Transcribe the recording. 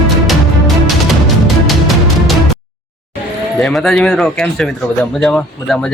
જય માતાજી મિત્રો, કેમ છે મિત્રો? બધા મજામાં? બધા મજા.